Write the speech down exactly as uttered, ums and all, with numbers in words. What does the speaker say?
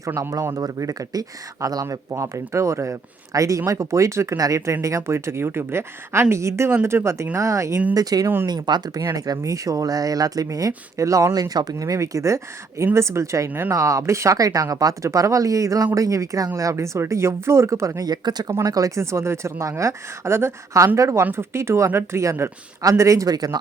நம்மளும் வந்து ஒரு வீடு கட்டி அதெல்லாம் வைப்போம் அப்படின்ட்டு ஒரு ஐதீகமாக இப்போ போயிட்டுருக்கு. நிறைய ட்ரெண்டிங்காக போயிட்டுருக்கு யூடியூப்லேயே. அண்ட் இது வந்துட்டு பார்த்திங்கன்னா இந்த செயினும் நீங்கள் பார்த்துருப்பீங்கன்னு நினைக்கிறேன். மீஷோவில் எல்லாத்துலேயுமே எல்லா ஆன்லைன் ஷாப்பிங்லேயுமே விற்கிது இன்விசிபிள் செயின். நான் அப்படியே ஷாக் ஆகிட்டாங்க பார்த்துட்டு, பரவாயில்லையே இதெல்லாம் கூட இங்கே விற்கிறாங்களே அப்படின்னு சொல்லிட்டு. எவ்வளோ இருக்குது பாருங்கள், எக்கச்சக்கமான கலெக்ஷன்ஸ் வந்து வச்சுருந்தாங்க. அதாவது hundred, one fifty, two hundred, three hundred அந்த ரேஞ்ச் வரைக்கும் தான்.